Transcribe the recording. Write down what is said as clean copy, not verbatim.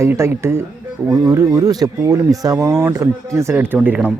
ടൈറ്റായിട്ട് ഒരു സ്റ്റെപ്പ് പോലും മിസ്സാവാണ്ട് കണ്ടിന്യൂസ് ആയിട്ട് അടിച്ചുകൊണ്ടിരിക്കണം.